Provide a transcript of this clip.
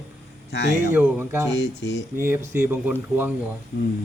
ใช่ครับ ชี้อยู่มันก็ ชี้ มี FC บางคนทวงอยู่ อืม